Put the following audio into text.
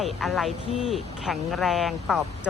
อะไรที่แข็งแรงตอบโจ